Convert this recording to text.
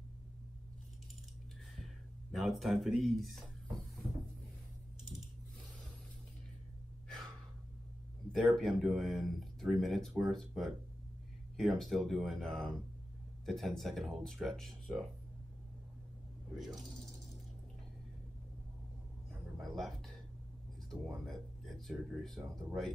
Now it's time for these. In therapy, I'm doing 3 minutes worth, but here I'm still doing the 10-second hold stretch. So here we go. Remember, my left is the one that had surgery, so the right